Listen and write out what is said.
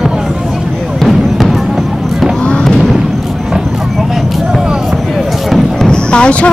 大出。